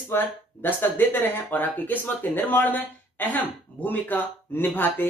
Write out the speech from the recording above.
पर दस्तक देते रहें और आपकी किस्मत के निर्माण में अहम भूमिका निभाते।